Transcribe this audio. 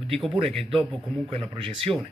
Dico pure che dopo comunque la processione.